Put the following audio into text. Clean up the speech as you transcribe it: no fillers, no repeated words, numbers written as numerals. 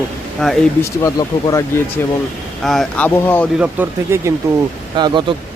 এই বৃষ্টিপাত লক্ষ্য করা গিয়েছে এবং আবহাওয়া অধিদপ্তর থেকে কিন্তু গত